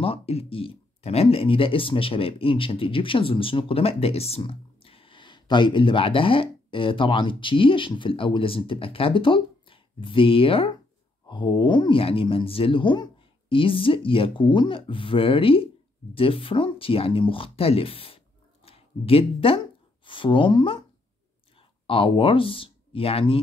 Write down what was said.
ال E، تمام، لأن ده اسم يا شباب، ancient Egyptians المصريين القدماء ده اسم. طيب اللي بعدها طبعا ال T عشان في الأول لازم تبقى capital. Their home يعني منزلهم، is يكون، very different يعني مختلف جدا، from ours يعني.